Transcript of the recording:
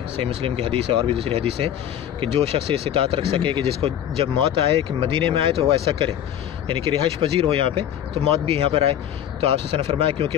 सही मुस्लिम की हदीस है और भी दूसरी हदीसें कि जो शख्स इस्तिताअत रख सके कि जिसको जब मौत आए कि मदीने में आए तो वो ऐसा करे, यानी कि रिहाइश पजीर हो यहाँ पे तो मौत भी यहाँ पर आए। तो आपसे ने फरमाया क्योंकि।